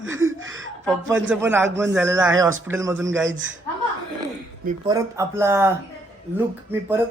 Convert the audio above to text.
पप्पांचं पण आगमन झालेलं आहे हॉस्पिटलमधून गाईज. मी परत आपला लुक मी परत.